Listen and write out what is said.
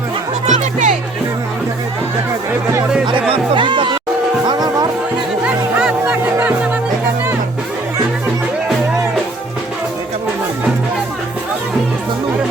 আরে মার তো, মার মার মার।